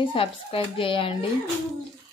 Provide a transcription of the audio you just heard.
Subscribe చేయండి.